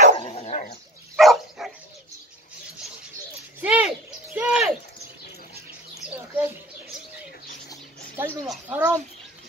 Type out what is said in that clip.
سيب سيب كده. كلب محترم.